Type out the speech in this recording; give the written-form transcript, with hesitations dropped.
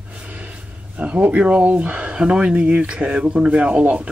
I hope you're all, I know in the UK we're going to be out of lockdown.